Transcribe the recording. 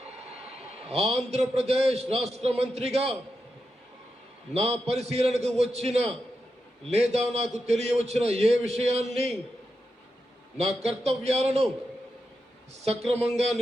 ఆంధ్రప్రదేశ్ రాష్ట్ర మంత్రిగా నా పరిశీలనకు వచ్చిన లేదా నాకు తెలియవచ్చిన ఏ విషయాన్ని నా కర్తవ్యాలను సక్రమంగా.